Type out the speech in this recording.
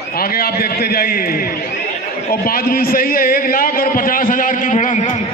आगे आप देखते जाइए और बात भी सही है, 1,50,000 की भिड़ंत।